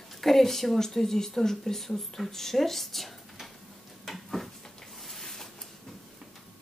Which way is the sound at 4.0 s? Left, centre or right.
Centre.